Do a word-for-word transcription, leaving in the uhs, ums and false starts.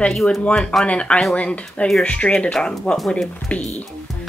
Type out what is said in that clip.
That you would want on an island that you're stranded on, what would it be?